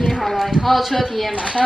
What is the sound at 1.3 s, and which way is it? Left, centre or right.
Speech, centre.